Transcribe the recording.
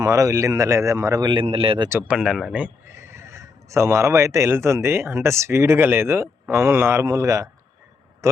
మర వెళ్ళిందా లేదా, మర వెళ్ళిందా లేదా చెప్పండి అన్నని. సో మరవ అయితే వెళ్తుంది, అంటే స్పీడ్గా లేదు, మామూలు నార్మల్గా.